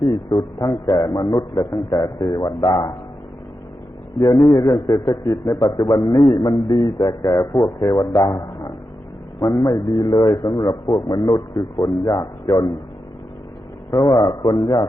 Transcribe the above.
ที่สุดทั้งแก่มนุษย์และทั้งแก่เทวดา เดี๋ยวนี้เรื่องเศรษฐกิจในปัจจุบันนี้มันดีแต่แก่พวกเทวดา มันไม่ดีเลยสำหรับพวกมนุษย์คือคนยากจน เพราะว่าคนยาก